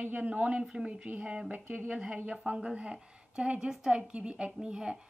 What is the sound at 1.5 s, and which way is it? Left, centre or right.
Speech, right.